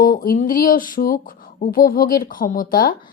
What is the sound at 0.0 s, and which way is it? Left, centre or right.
Speech, left.